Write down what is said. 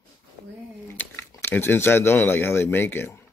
Where? It's inside donut, like how they make it.